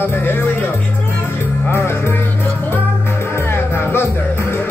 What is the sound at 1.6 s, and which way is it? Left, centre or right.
Music, left.